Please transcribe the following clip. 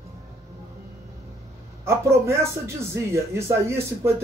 A promessa dizia, Isaías